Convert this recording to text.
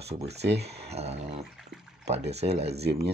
Basuh bersih, pada saya lazimnya.